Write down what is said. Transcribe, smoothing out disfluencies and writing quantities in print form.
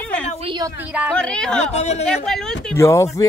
Sí, yo tiraba. Corrijo, usted fue el último. Yo fui.